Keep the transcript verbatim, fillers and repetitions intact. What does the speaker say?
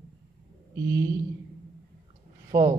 E four.